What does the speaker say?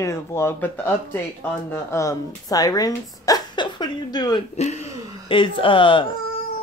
The vlog, but the update on the sirens. What are you doing? Is